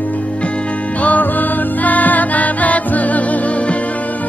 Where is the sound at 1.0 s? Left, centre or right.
Left.